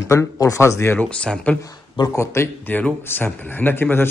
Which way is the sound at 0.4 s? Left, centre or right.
Left.